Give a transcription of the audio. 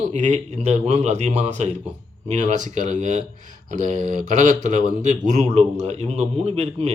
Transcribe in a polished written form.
இதே இந்த குணங்கள் அதிகமாக தான் சார் இருக்கும். மீன ராசிக்காரங்க, அந்த கடகத்தில் வந்து குரு உள்ளவங்க, இவங்க 3 பேருக்குமே.